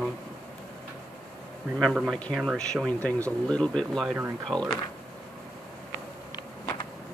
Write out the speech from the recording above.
Remember, my camera is showing things a little bit lighter in color.